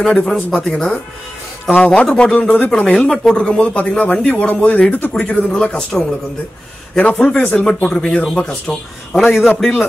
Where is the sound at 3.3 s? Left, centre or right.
Centre.